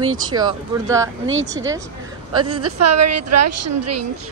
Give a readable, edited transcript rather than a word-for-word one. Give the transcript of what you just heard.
İçiyor. Burada ne içilir? What is the favorite Russian drink?